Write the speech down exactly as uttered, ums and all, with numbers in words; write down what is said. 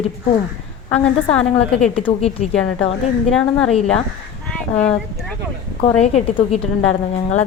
ചെരുപ്പും അങ്ങനത്തെ സാധനങ്ങളൊക്കെ കെട്ടിത്തൂക്കിയിട്ടിരിക്കുകയാണ് കേട്ടോ. അത് എന്തിനാണെന്നറിയില്ല, കുറേ കെട്ടിത്തൂക്കിയിട്ടിട്ടുണ്ടായിരുന്നു. ഞങ്ങൾ.